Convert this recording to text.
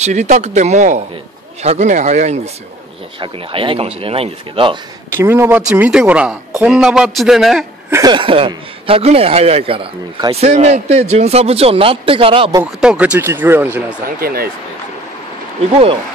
知りたくても100年早いんですよ。いや、100年早いかもしれないんですけど、君のバッジ見てごらん。こんなバッジでね、100年早いから。せめて巡査部長になってから僕と口聞くようにしなさい。関係ないですね。行こうよ。